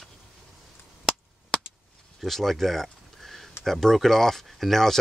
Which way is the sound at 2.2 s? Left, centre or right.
Centre.